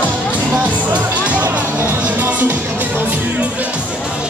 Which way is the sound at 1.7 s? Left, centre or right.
Right.